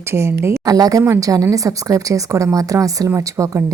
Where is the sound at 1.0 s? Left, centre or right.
Right.